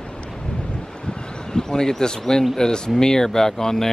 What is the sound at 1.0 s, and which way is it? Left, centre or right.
Speech, centre.